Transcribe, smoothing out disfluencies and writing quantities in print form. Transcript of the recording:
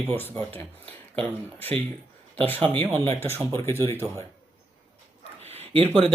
Divorce ঘটে, কারণ সেই তার স্বামী অন্য একটা সম্পর্কে জড়িত হয়। এরপরে।